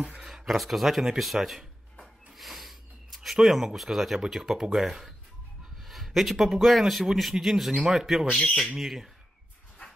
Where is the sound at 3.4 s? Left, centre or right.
Centre.